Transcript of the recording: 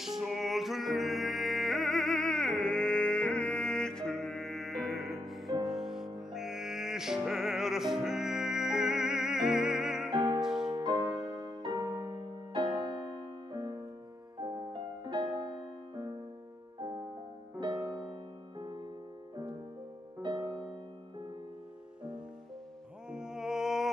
So glücklich mich erfüllt.